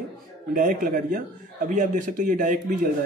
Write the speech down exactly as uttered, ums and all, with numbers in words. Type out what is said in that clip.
Direct लगा दिया। अभी आप देख सकते हो ये डायरेक्ट भी जल रहा है।